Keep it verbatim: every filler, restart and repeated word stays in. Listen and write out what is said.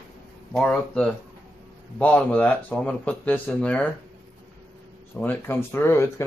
Mar up the bottom of that. So I'm gonna put this in there. So when it comes through, it's gonna